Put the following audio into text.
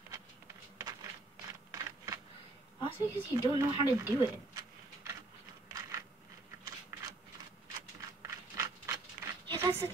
That's because you don't know how to do it. Yeah, that's the